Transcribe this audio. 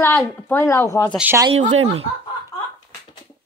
Põe lá o rosa chá e o vermelho.